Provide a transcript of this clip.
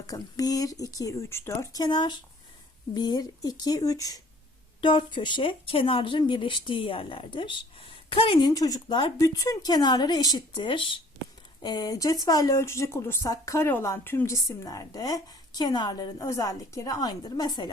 Bakın 1, 2, 3, 4 kenar. 1, 2, 3, 4 köşe kenarların birleştiği yerlerdir. Karenin çocuklar bütün kenarları eşittir. Cetvelle ölçecek olursak kare olan tüm cisimlerde kenarların özellikleri aynıdır. Mesela